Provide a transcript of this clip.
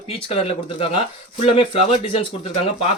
Beach கலரில் கொடுத்துருக்காங்க. ஃபுல்லாமே ஃப்ளவர் டிசைன்ஸ் கொடுத்துருக்காங்க.